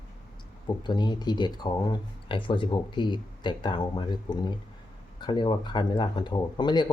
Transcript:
ปุ่มตัวนี้ที่เด็ดของ iPhone 16 ที่แตกต่างออกมาคือปุ่มนี้ เขาเรียกว่า Camera Control เขาไม่เรียกว่า